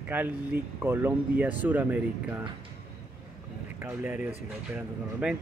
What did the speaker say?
Cali, Colombia, Suramérica. Con el cable aéreo sigue operando normalmente.